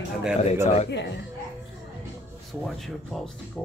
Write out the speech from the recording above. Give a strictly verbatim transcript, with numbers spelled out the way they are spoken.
And then they go like, Yeah. So what's your post?